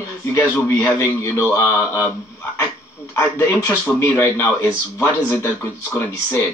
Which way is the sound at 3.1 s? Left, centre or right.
Left.